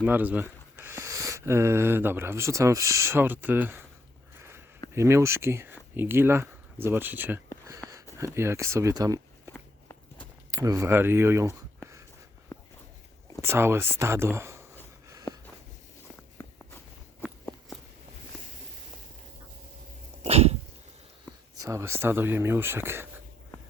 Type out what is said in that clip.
Zmarzłe. Dobra, wrzucam w shorty jemiołuszki i gila. Zobaczycie, jak sobie tam wariują całe stado. Całe stado jemiołuszek.